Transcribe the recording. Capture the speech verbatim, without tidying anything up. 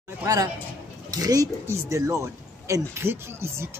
My brother, great is the Lord and greatly is he to.